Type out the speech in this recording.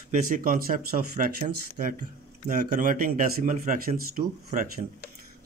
Basic concepts of fractions, that converting decimal fractions to fraction.